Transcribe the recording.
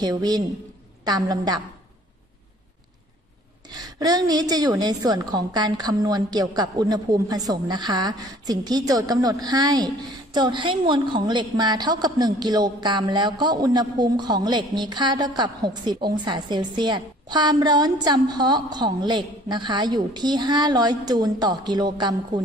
เคลวินตามลำดับ เรื่องนี้จะอยู่ในส่วนของการคำนวณเกี่ยวกับอุณหภูมิผสมนะคะ สิ่งที่โจทย์กำหนดให้ โจทย์ให้มวลของเหล็กมาเท่ากับ 1 กิโลกรัม แล้วก็อุณหภูมิของเหล็กมีค่าเท่ากับ 60 องศาเซลเซียส ความร้อนจำเพาะของเหล็กนะคะ อยู่ที่ 500 จูลต่อกิโลกรัมคูณ